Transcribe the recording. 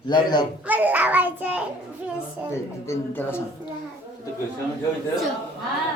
लाव लाव. मला लावायचंय फेशियल. त्याला सांग. ठेव इथं.